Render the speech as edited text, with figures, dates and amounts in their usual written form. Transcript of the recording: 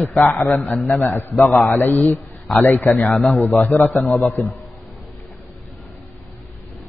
فاعلم أنما أسبغ عليك نعمه ظاهرة وباطنة.